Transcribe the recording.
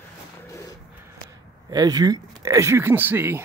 As you can see,